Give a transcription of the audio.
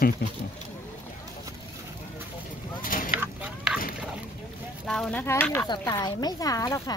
เรานะคะอยู่สไตล์ไม่ช้าหรอกค่ะ